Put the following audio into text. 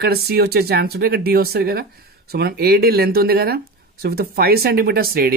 ఇక్కడ సి వచ్చే ఛాన్స్ ఉంటుంది, ఇక్కడ డి వస్తుంది కదా. సో మనం ఏడి లెంత్ ఉంది కదా, so with 5 centimeters.